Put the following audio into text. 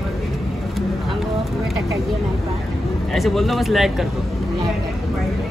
हम लोग बेटा कहिए नहीं पाए। ऐसे बोल दो बस, लाइक कर दो। लाइक कर दो।